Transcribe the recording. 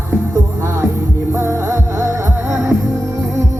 ตัวอายนี่มัน